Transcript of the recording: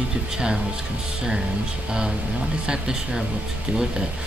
YouTube channel is concerned, I'm not exactly sure what to do with it.